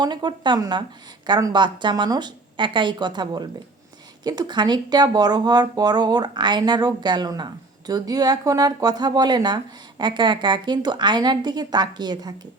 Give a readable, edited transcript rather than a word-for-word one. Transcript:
মনে করতাম না, কারণ বাচ্চা মানুষ একাই কথা বলবে। কিন্তু খানিকটা বড় হওয়ার পরও ওর আয়না রোগ গেল না। যদিও এখন আর কথা বলে না একা একা, কিন্তু আয়নার দিকে তাকিয়ে থাকে।